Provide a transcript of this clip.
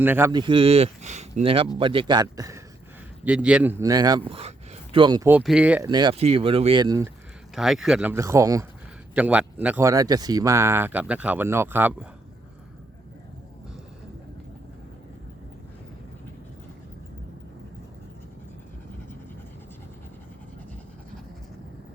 นะครับนี่คือนะครับบรรยากาศ เย็นๆนะครับ ช่วงโพเพนะครับที่บริเวณท้ายเขื่อนลำตะคอง จังหวัดนครราชสีมากับนักข่าววันนอกครับ